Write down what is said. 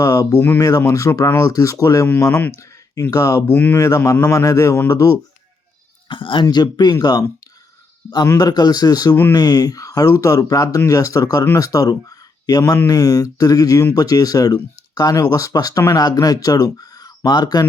భూమి మీద మనుషుల ప్రాణాలు తీసుకోలేము మనం, ఇంకా భూమి మీద మరణం అనేది ఉండదు అని చెప్పి ఇంకా అందరు కలిసి శివుణ్ణి అడుగుతారు, ప్రార్థన చేస్తారు, కరుణిస్తారు. యమన్ని తిరిగి జీవింప చేశాడు. కానీ ఒక స్పష్టమైన ఆజ్ఞ ఇచ్చాడు.